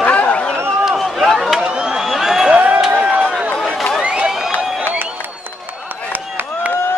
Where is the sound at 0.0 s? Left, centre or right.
Left.